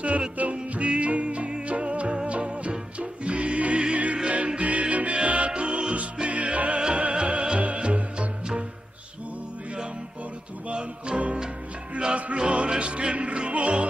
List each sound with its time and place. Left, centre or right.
0.4 s music: right
10.7 s music: right